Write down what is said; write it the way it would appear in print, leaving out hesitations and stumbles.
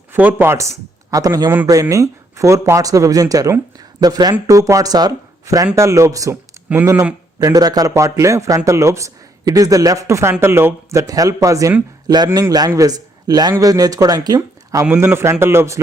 Four parts. అతను human బ్రెయిన్ని four పార్ట్స్గా విభజించారు. The front two parts are frontal lobes. ముందున్న రెండు రకాల పార్ట్లే frontal lobes. It is the left frontal lobe that help us in learning language. Language నేర్చుకోవడానికి ఆ ముందున్న ఫ్రంటల్ లోబ్స్లో.